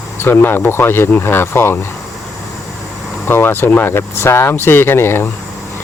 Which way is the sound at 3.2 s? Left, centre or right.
Left.